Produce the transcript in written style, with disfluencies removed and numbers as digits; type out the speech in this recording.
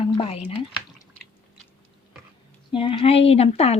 ใบนะ เนี่ยให้น้ำตาล